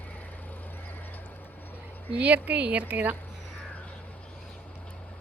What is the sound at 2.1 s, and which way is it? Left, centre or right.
Speech, right.